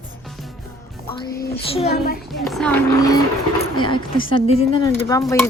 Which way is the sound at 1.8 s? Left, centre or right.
Left.